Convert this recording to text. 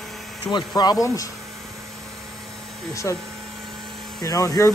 Too much problems. He said, you know, and here's